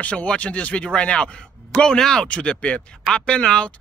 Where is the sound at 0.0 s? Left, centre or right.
Left.